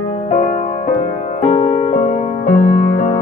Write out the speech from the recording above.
(no speech)